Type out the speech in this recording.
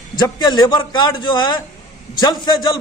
जबकि labour card जो है जल्द से जल्द।